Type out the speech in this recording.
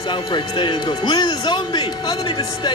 Outbreak, stay indoors. We're the zombie! I don't need to stay.